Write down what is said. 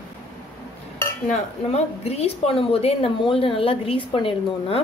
நம்ம க்ரீஸ் பண்ணும்போதே இந்த மோல்டை நல்லா க்ரீஸ் பண்ணியிருந்தோம்னா.